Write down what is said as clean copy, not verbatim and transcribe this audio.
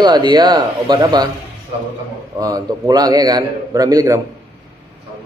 Lah dia obat apa? Salbutamol. Oh, untuk pulang ya kan? Berapa miligram?